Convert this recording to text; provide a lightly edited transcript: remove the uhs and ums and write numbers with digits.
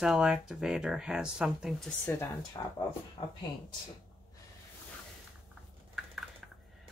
Cell activator has something to sit on top of, a paint.